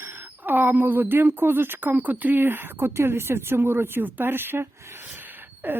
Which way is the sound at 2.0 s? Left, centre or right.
Right.